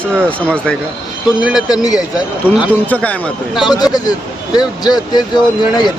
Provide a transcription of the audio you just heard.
समजतंय का? तो निर्णय त्यांनी घ्यायचा आहे. तुमचं काय मत आहे? नाही, आमचं कसं आहे, ते जो निर्णय घेतील.